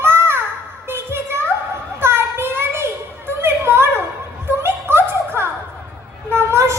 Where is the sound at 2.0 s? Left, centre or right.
Right.